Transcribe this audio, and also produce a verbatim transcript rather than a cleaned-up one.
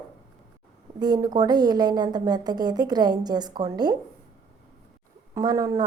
దీన్ని కూడా వీలైనంత మెత్తగా అయితే గ్రైండ్ చేసుకోండి. మనం.